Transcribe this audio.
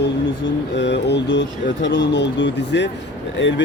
Oğlumuzun olduğu, Taro'nun olduğu dizi elbette.